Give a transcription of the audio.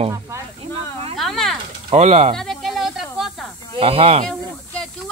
Cama. Hola. ¿Sabe qué es la otra cosa? Ajá. Que tú.